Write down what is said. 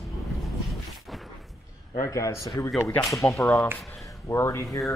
All right, guys, so here we go. We got the bumper off. We're already here.